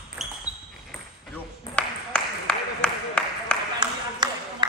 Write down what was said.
Jo.